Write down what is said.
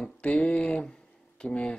Conté que me